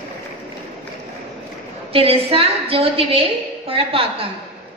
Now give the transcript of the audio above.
திரு ச. ஜோதிவேல், கொளப்பாக்கம்.